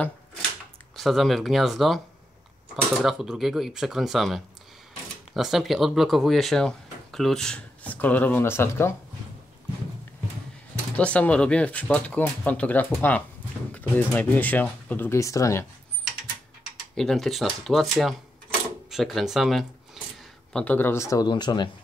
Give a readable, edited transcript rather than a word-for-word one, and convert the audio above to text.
Wsadzamy w gniazdo pantografu drugiego i przekręcamy. Następnie odblokowuje się klucz z kolorową nasadką. To samo robimy w przypadku pantografu A, który znajduje się po drugiej stronie. Identyczna sytuacja. Przekręcamy. Pantograf został odłączony.